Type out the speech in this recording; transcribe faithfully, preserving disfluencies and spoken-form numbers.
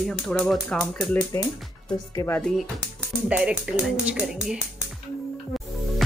हम थोड़ा बहुत काम कर लेते हैं, तो उसके बाद ही डायरेक्ट लंच करेंगे।